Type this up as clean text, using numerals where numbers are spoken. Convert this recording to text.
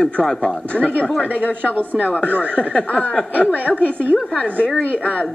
Tripod. When they get bored, they go shovel snow up north. Anyway, okay, so you have had a very